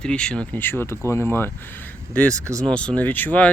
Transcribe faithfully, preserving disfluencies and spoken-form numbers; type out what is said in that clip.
Тріщинок, нічого такого немає. Диск зносу не відчуває.